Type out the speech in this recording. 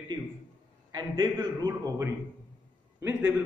And they will rule over you. Means they will.